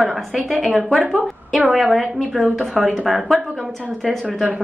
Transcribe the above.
Bueno, aceite en el cuerpo, y me voy a poner mi producto favorito para el cuerpo, que muchas de ustedes, sobre todo los que